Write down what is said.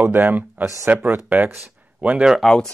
them as separate packs when they're outside.